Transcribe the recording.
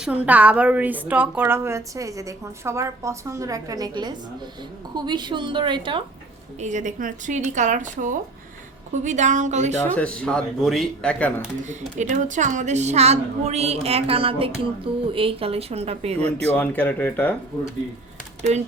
কালেকশনটা আবারও রিস্টক করা হয়েছে। এই যে দেখুন, সবার পছন্দের একটা নেকলেস, খুবই সুন্দর এটা। এই যে দেখুন, 3D colour সহ খুবই দারুণ কালেকশন। এটা আছে 7 ভরি 1 আনা। এটা হচ্ছে আমাদের 7 ভরি 1 আনাতে কিন্তু এই কালেকশনটা পেয়ে যাচ্ছে। 21 ক্যারেটের এটা।